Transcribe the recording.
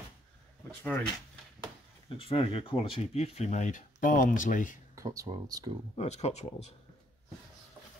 Looks very good quality, beautifully made. Barnsley. Cotswold School. Oh, it's Cotswolds.